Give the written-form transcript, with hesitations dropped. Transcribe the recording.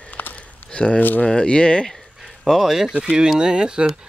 So yeah. Oh yes, a few in there. So.